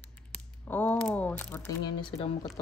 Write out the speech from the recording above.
Oh, sepertinya ini sudah mau ketemu.